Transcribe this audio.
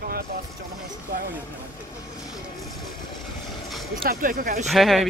Hej.